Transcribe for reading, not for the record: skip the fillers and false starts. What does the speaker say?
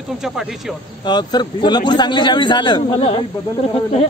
तुमच्या पाठीशी आहोत. सर, कोल्हापूर सांगली ज्यावेळी झालं. तर फक्त हे.